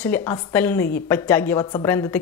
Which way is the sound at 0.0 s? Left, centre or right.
Centre.